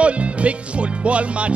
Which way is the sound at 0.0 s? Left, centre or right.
Right.